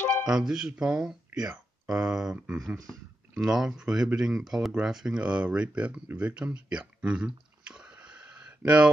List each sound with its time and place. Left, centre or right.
0.3 s speech: centre
2.3 s speech: centre
2.9 s speech: centre
6.0 s a sound: centre